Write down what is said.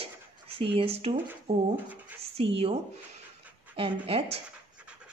CS2O CO NH।